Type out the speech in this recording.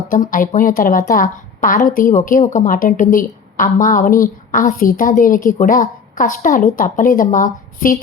మొత్తం అయిపోయిన తర్వాత పార్వతి ఒకే ఒక మాట అంటుంది. అమ్మా అవని, ఆ సీతాదేవికి కూడా కష్టాలు తప్పలేదమ్మా.